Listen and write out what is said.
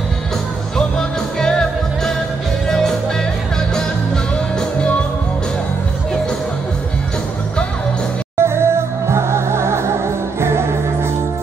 Someone to get.